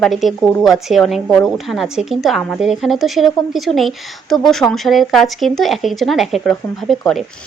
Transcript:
বাড়িতে গরু আছে, অনেক বড় উঠান আছে, কিন্তু আমাদের এখানে তো সেরকম কিছু নেই। তবুও সংসারের কাজ কিন্তু এক একজনের এক এক রকমভাবে করে।